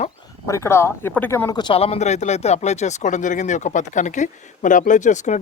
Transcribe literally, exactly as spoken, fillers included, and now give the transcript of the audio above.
మరి ఇక్కడ ఇప్పటికే మనకు చాలా మంది రైతులు అయితే అప్లై చేసుకోవడం జరిగింది ఈ యొక్క పథకానికి. మరి అప్లై చేసుకున్న.